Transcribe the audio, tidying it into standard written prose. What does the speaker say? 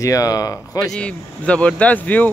جی ہاں، خوش جی، زبردست ویو۔